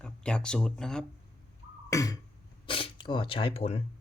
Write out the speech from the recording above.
ครับจากสูตรนะครับ ก็ใช้ผล